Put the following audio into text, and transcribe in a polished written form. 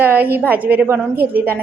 ही भाजी वगैरे बनवून घेतली. त्यानंतर.